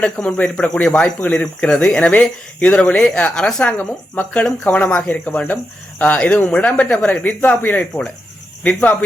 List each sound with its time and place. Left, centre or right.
0.0 s speech: centre
3.8 s speech: left